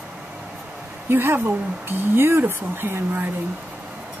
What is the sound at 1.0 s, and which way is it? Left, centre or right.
Speech, right.